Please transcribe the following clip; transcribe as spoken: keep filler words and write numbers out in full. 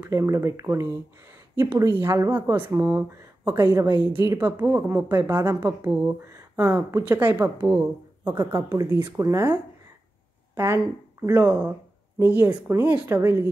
ఫ్లేమ్లో పెట్టుకొని ఇప్పుడు ఈ హల్వా కోసము ఒక ఇరవై జీడిపప్పు, ఒక ముప్పై బాదం పప్పు, పుచ్చకాయ పప్పు ఒక కప్పుడు తీసుకున్న. ప్యాన్లో నెయ్యి వేసుకుని స్టవ్ వెలిగి.